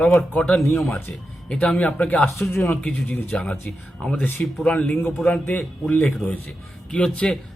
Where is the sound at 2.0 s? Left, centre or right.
Left; by 3.6 s centre.